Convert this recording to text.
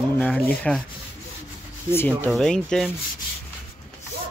Una lija 120.